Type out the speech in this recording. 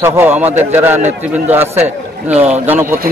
সহ আমাদের যারা নেতৃবৃন্দ আছে, জনপ্রতিনিধি।